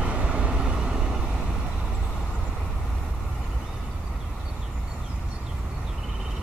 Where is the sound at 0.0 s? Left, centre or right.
Right.